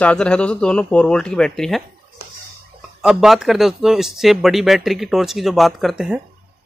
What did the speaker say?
Charger है दोस्तों, दोनों 4 वोल्ट की बैटरी है। अब बात करते हैं दोस्तों इससे बड़ी बैटरी की टॉर्च की जो बात करते हैं।